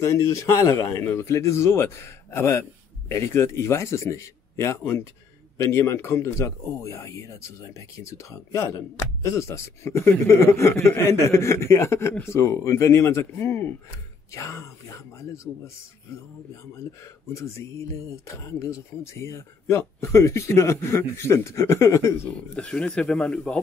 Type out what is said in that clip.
Da in diese Schale rein. Also vielleicht ist es sowas. Aber ehrlich gesagt, ich weiß es nicht. Ja, und wenn jemand kommt und sagt, oh ja, jeder hat so sein Päckchen zu tragen, ja, dann ist es das. Ende. Ja, so. Und wenn jemand sagt, ja, wir haben alle sowas, so, wir haben alle unsere Seele, tragen wir so vor uns her. Ja, ja, stimmt. So. Das Schöne ist ja, wenn man überhaupt